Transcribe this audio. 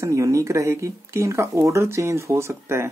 Unique रहेगी कि इनका ऑर्डर चेंज हो सकता है।